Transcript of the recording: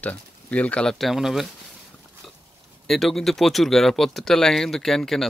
Real কালারটা এমন হবে। এটাও কিন্তু প্রচুর গাড়, আর প্রত্যেকটা লেহেঙ্গা কিন্তু can can.